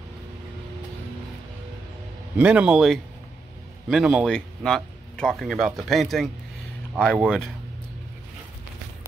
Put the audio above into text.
Minimally, not talking about the painting, I would